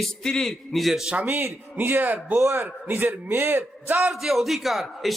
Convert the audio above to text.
স্ত্রীর, নিজের স্বামীর, নিজের বউয়ের, নিজের মেয়ের, যার যে অধিকার, এই।